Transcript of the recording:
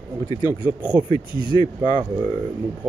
Ont été en quelque sorte prophétisés par mon